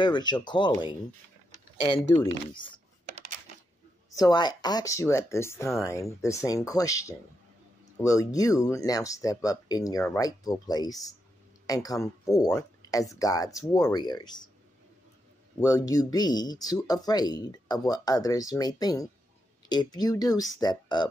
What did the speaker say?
Spiritual calling and duties. So I ask you at this time the same question. Will you now step up in your rightful place and come forth as God's warriors? Will you be too afraid of what others may think if you do step up?